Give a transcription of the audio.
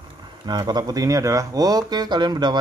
Nah, kotak putih ini adalah, oke, kalian mendapat.